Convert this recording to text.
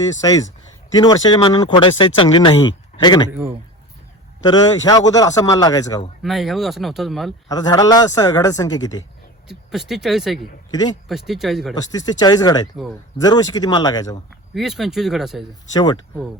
Size 3 वर्षाच्या मानानं खोडाची size चांगली नाही आहे का नाही? हो. तर ह्या अगोदर असा माल लागायचा का हो? नाही, ह्या असं नव्हताच माल. आता झाडाला घडाची संख्या किती आहे? 35-40 आहे की. किती? 35-40 घड. 35 ते 40 घड आहेत. हो. दरवर्षी किती माल लागायचा हो? 20-25 घड असायचं. शेवट? हो.